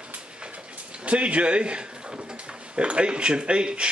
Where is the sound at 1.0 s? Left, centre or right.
Right.